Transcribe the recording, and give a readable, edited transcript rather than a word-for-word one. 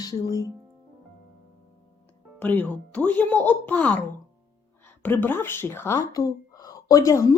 Приготуємо опару. Прибравши хату, одягнувши.